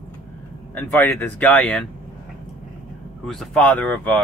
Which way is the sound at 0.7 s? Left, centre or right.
Centre.